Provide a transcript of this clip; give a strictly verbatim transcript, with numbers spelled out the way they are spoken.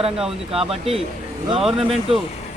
ఉంది కాబట్టి గవర్నమెంటు.